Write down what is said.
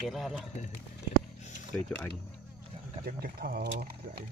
Quay cho anh. Chắc thâo.